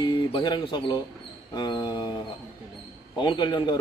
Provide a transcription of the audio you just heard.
ఈ బహిరంగ సభలో పవన్ కళ్యాణ్ గారు.